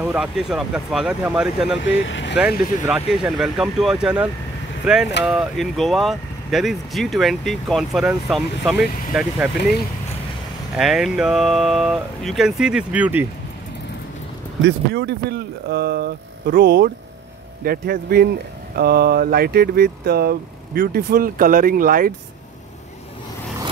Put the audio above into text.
हूँ राकेश और आपका स्वागत है हमारे channel पे। Friend, this is Rakesh and welcome to our channel. Friend, in Goa there is G20 conference summit that is happening and you can see this beauty, this beautiful road that has been lighted with beautiful coloring lights.